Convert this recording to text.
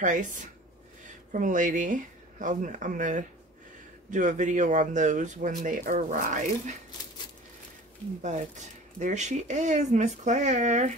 Price from Laydie. I'm gonna do a video on those when they arrive. But there she is, Miss Claire.